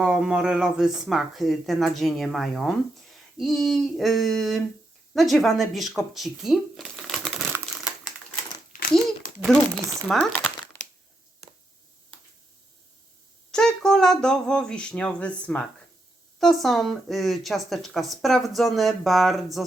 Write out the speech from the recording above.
Morelowy smak te nadzienie mają. I nadziewane biszkopciki. I drugi smak, czekoladowo-wiśniowy smak. To są ciasteczka sprawdzone, bardzo